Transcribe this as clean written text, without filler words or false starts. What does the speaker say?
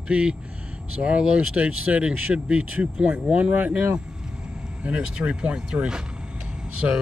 So our low stage setting should be 2.1 right now, and it's 3.3. So